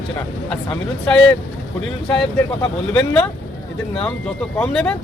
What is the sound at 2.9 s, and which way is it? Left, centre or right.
Speech, centre.